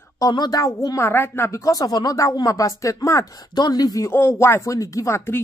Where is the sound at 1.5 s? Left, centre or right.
Left.